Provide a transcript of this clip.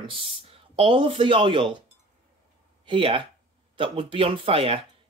All of the oil here that would be on fire